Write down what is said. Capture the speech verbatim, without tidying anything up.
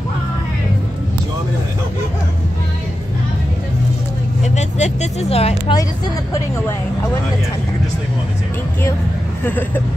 Do you want me to help you? If it's, if this is alright, probably just in the putting away. I wouldn't attempt. Uh, yeah, you can just leave them on the table. Thank you.